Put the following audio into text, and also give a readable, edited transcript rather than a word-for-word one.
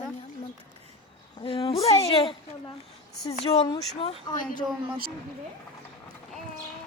Sizce olmuş mu? Bence olmadı.